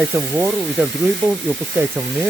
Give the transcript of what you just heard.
Вгору, йде в другий балон і опускається вниз.